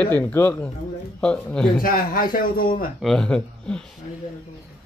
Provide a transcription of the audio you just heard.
Tiền cước. Tiền xe hai xe ô tô mà. Hai xe ô tô.